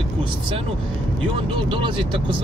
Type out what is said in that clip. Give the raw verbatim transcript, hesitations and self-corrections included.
Veliku scenu i on do, dolazi takozvani.